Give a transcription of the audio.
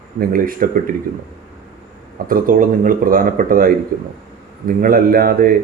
നിങ്ങളെ ഇഷ്ടപ്പെട്ടിരിക്കുന്നു. അത്രത്തോളം നിങ്ങൾ പ്രധാനപ്പെട്ടതായിരിക്കുന്നു. നിങ്ങളല്ലാതെ.